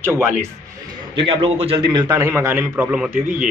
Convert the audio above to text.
44, जो कि आप लोगों को जल्दी मिलता नहीं, मंगाने में प्रॉब्लम होती होगी।